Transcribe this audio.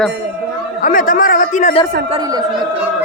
અમે તમારા વતીના દર્શન કરી લેશું.